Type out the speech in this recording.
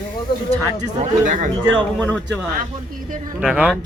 তুই ছাড়ছিস তো তোর নিজের অপমান হচ্ছে ভাই। দেখাও।